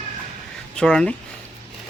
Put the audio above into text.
చూడండి.